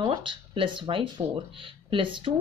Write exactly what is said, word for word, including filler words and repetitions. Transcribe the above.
Naught plus y four plus two.